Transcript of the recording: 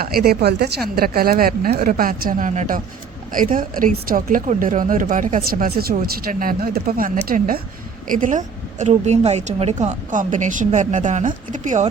ഇതേപോലത്തെ ചന്ദ്രക്കല വരുന്ന ഒരു പാറ്റേൺ ആണ് കേട്ടോ. ഇത് റീസ്റ്റോക്കിൽ കൊണ്ടുവരുമെന്ന് ഒരുപാട് കസ്റ്റമേഴ്സ് ചോദിച്ചിട്ടുണ്ടായിരുന്നു. ഇതിപ്പോൾ വന്നിട്ടുണ്ട്. ഇതിൽ റൂബിയും വൈറ്റും കൂടി കോമ്പിനേഷൻ വരുന്നതാണ്. ഇത് പ്യുവർ.